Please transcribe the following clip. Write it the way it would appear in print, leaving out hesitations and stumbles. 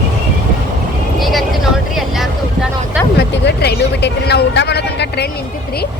ಈಗಂತೂ ನೋಡ್ರಿ, ಎಲ್ಲಾರ್ದು ಊಟನೂ ಅಂತ. ಮತ್ತೀಗ ಟ್ರೈನು ಬಿಟ್ಟೈತ್ರಿ. ನಾವು ಊಟ ಮಾಡೋ ತನಕ ಟ್ರೈನ್ ನಿಂತಿತ್ರಿ.